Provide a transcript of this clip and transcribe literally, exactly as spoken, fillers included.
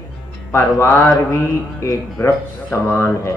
परिवार भी एक वृक्ष समान है।